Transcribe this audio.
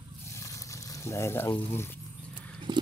Dahil ang